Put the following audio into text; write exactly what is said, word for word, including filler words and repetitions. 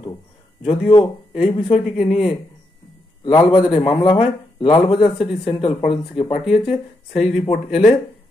যদিও এই বিষয়টিকে নিয়ে লালবাজারে মামলা হয়, লালবাজার সেটি সেন্ট্রাল ফরেন্সিকে পাঠিয়েছে, সেই রিপোর্ট এলে।